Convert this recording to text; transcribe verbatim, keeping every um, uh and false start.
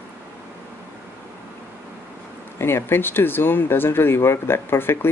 And yeah, pinch to zoom doesn't really work that perfectly.